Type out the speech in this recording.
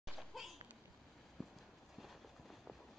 Hey.